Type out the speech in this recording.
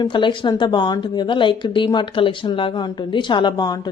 Collection అంతా బాగుంటుంది కదా, లైక్ డీమార్ట్ కలెక్షన్ లాగా ఉంటుంది, చాలా బాగుంటుంది.